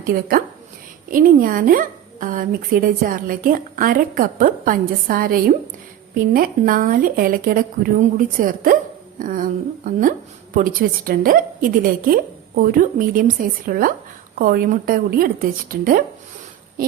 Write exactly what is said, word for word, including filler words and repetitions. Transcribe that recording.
വെക്കാം. ഇനി ഞാൻ മിക്സിയുടെ ജാറിലേക്ക് അര കപ്പ് പഞ്ചസാരയും പിന്നെ നാല് ഏലക്കയുടെ കുരുവും കൂടി ചേർത്ത് ഒന്ന് പൊടിച്ചു വെച്ചിട്ടുണ്ട്. ഇതിലേക്ക് ഒരു മീഡിയം സൈസിലുള്ള കോഴിമുട്ട കൂടി എടുത്തു വെച്ചിട്ടുണ്ട്.